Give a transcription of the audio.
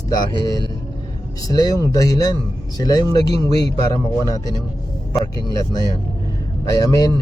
Dahil sila yung dahilan, sila yung naging way para makuha natin yung parking lot na yun. Kaya men,